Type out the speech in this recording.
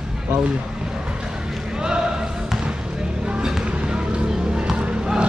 Foul.